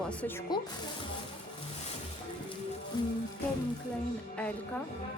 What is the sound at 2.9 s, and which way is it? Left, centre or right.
Speech, centre.